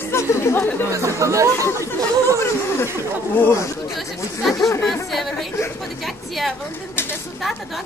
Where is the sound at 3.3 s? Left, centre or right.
Left.